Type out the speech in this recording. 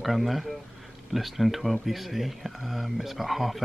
Background there, listening to LBC. It's about half